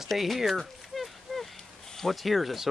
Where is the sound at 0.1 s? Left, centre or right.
Centre.